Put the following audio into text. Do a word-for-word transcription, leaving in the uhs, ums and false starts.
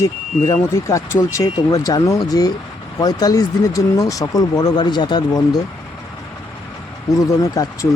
মেরামতির কাজ চলছে। তোমরা জানো যে পঁয়তাল্লিশ দিনের জন্য সকল বড় গাড়ি যাতায়াত বন্ধ, পুরোদমে কাজ চলছে।